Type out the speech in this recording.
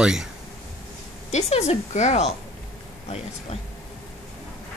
This is a girl. Oh yes, boy.